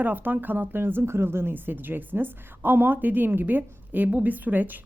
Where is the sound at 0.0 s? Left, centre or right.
Right.